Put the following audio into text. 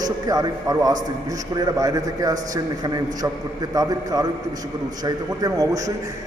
দর্শককে আরও আরও আসতে, বিশেষ করে যারা বাইরে থেকে আসছেন এখানে উৎসব করতে, তাদেরকে আরও একটু বেশি করে উৎসাহিত করতে এবং অবশ্যই।